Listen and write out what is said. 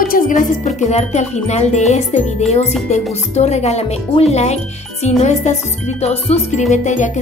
Muchas gracias por quedarte al final de este video. Si te gustó, regálame un like. Si no estás suscrito, suscríbete, ya que